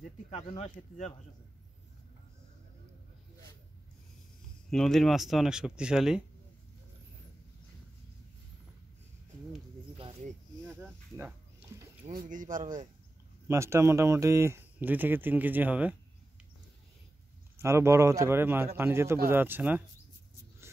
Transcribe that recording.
যেটি কাজে নয় সেটি যা ভাসছে। নদীর মাছ তো অনেক শক্তিশালী। মাছটা মোটামুটি 2 থেকে 3 কেজি হবে, আরও বড় হতে পারে, পানিতে তো বোঝা যাচ্ছে না।